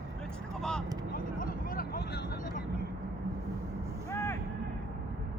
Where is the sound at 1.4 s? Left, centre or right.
Left.